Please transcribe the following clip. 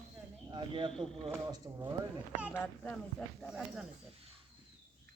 আগে এত অষ্টপ্রহর হয় না। বাচ্চা মিশে একটা বাচ্চা মিশে।